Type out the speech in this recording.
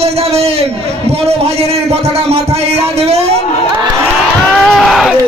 যাবেন, বড় ভাইজানের কথাটা মাথায় রাখবেন।